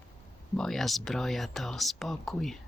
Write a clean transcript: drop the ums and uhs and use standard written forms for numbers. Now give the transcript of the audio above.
Moja zbroja to spokój.